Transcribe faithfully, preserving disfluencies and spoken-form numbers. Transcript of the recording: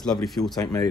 Lovely fuel tank made.